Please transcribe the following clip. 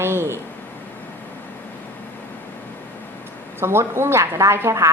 สมมติอุ้มอยากจะได้แค่ part